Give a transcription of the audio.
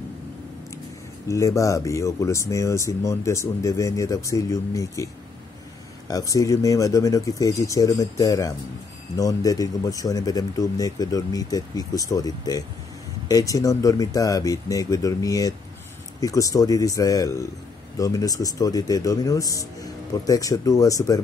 Levavi oculos meos in montes, unde veniet auxilium mihi? Auxilium meum a Domino qui fecit caelum et terram. Non det in commotionem pedem tuum, neque dormitet qui custodit te. Ecce non dormitabit, neque dormiet qui custodit Israel. Dominus custodit te, Dominus protectio tua super.